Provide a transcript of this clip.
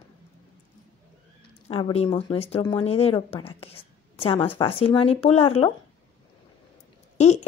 Abrimos nuestro monedero para que sea más fácil manipularlo. Y